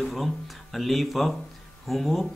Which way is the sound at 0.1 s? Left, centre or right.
Centre.